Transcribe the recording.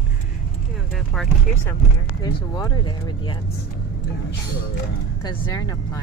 Yeah, we're gonna park here somewhere. There's water there with yachts. Yeah, sure. Kazerne.